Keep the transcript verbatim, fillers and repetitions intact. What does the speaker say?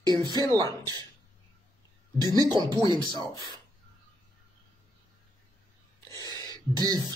In Finland, the nincompoop himself, the.